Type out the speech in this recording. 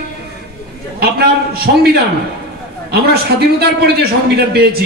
আপনার সংবিধান, আমরা স্বাধীনতার পরে যে সংবিধান পেয়েছি।